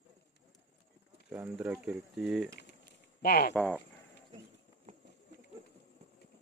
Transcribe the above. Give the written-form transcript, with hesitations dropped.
Chandrakirti Park.